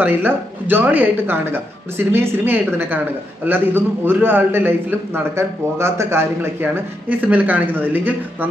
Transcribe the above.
പറയില്ല, ജോളിയായിട്ട് കാണുക, ഒരു സിനിമയെ സിനിമയായിട്ട് തന്നെ കാണുക. അല്ലാതെ ഇതൊന്നും ഒരാളുടെ ലൈഫിലും നടക്കാൻ പോകാത്ത കാര്യങ്ങളൊക്കെയാണ് ഈ സിനിമയിൽ കാണിക്കുന്നത്. ഇല്ലെങ്കിൽ.